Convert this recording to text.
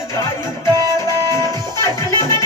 गइल ताला।